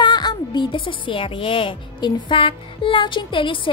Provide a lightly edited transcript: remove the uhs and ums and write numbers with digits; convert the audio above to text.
Ang bida sa serye. In fact, launching teleserye.